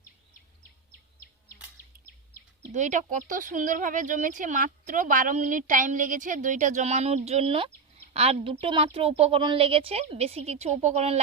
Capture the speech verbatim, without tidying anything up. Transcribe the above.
দইটা কত সুন্দরভাবে জমেছে, মাত্র বারো মিনিট টাইম লেগেছে দইটা জমানোর জন্য। আর দুটো মাত্র উপকরণ লেগেছে, বেশি কিছু উপকরণ।